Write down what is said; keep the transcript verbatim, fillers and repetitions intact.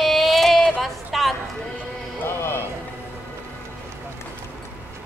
Bastante.